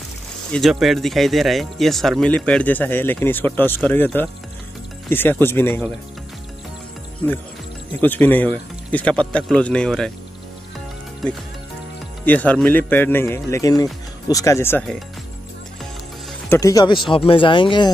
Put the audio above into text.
ये जो पेड़ दिखाई दे रहा है ये शर्मिली पेड़ जैसा है, लेकिन इसको टच करोगे तो इसका कुछ भी नहीं होगा। देखो ये कुछ भी नहीं होगा, इसका पत्ता क्लोज नहीं हो रहा है। देखो ये शर्मिली पेड़ नहीं है लेकिन उसका जैसा है। तो ठीक है, अभी शॉप में जाएंगे।